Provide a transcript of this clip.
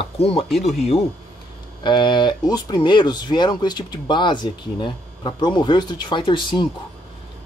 Akuma e do Ryu, os primeiros vieram com esse tipo de base aqui, né? Para promover o Street Fighter V.